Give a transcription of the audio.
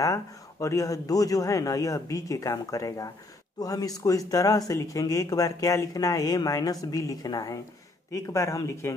और यह 2 जो है ना यह b के काम करेगा। तो हम इसको इस तरह से लिखेंगे, एक बार क्या लिखना है, a minus B लिखना है। तो एक बार हम लिखेंगे।